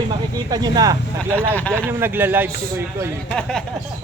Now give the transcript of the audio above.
Makikita nyo na, nagla-live. Yan yung nagla-live si Koy Koy.